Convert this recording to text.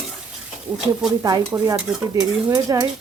উঠে পড়ি তাই করি, আর যদি দেরি হয়ে যায়।